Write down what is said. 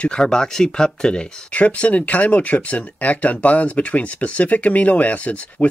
to carboxypeptidase. Trypsin and chymotrypsin act on bonds between specific amino acids with